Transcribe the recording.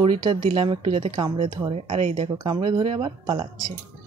দড়িটা দিলাম একটু যাতে কামড়ে ধরে। আর এই দেখো কামড়ে ধরে আবার পালাচ্ছে।